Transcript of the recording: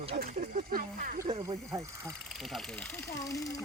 ผู้ชายค่ะ ผู้ชายนะคะ